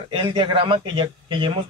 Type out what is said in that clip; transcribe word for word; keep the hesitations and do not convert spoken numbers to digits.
El diagrama que ya, que ya hemos